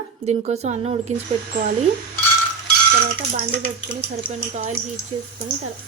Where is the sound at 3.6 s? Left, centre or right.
Right.